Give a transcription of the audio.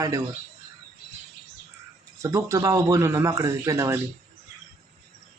मांड्यावर. तर बघतो भाऊ बनवून माकडाची पेलावाली.